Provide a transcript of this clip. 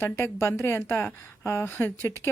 ತಂಟೆಗೆ ಬಂದ್ರಿ ಅಂತ ಚಿಟಿಕೆ.